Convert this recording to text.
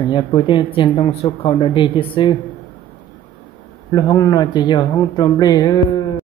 Yog pw tej txiag ntoo xub khau dog dig thiab xwb. Lub hoob no ces yog hoob rau nplej.